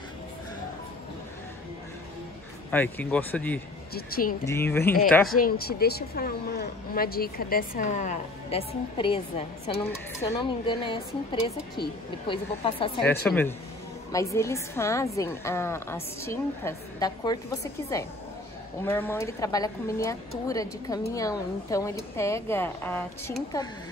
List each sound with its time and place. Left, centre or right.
2.7 s speech: centre
3.9 s speech: left
4.5 s a woman's voice: centre
5.3 s a woman's voice: left
13.0 s a woman's voice: centre